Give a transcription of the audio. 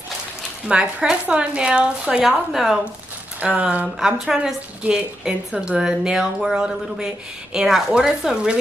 My press-on nails. So y'all know, I'm trying to get into the nail world a little bit, and I ordered some really